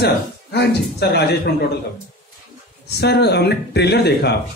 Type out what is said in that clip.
Sir. हाँ जी। Sir, Rajesh from total Khabar. Sir, हमने trailer देखा।